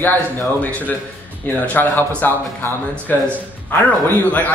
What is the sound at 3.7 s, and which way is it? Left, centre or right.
Speech, left.